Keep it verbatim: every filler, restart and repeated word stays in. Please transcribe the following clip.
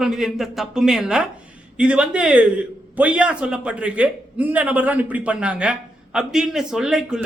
மீது எந்த தப்புமே இல்லை, இது வந்து பொய்யா சொல்லப்பட்டிருக்கு, இந்த நபர் தான் இப்படி பண்ணாங்க அப்படின்னு சொல்லைக்குள்ள.